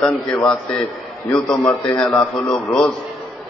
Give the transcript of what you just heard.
वतन के वास्ते यूं तो मरते हैं लाखों लोग रोज।